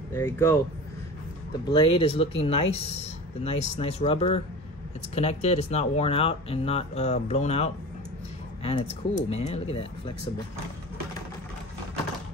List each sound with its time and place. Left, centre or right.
0.1 s speech: centre
1.7 s speech: centre
9.1 s speech: centre